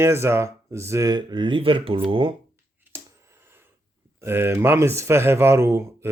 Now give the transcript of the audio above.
Nuneza z Liverpoolu. Mamy z Fehervaru.